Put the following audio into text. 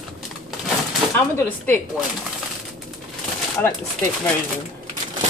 I'm gonna do the stick one. I like the stick version.